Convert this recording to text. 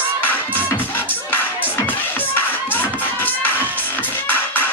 (no speech)